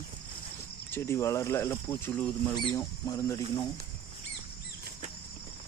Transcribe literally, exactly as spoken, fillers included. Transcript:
செடி வளரல, எல்லாம் பூச்சி உழுவுது. மறுபடியும் மருந்து அடிக்கணும்.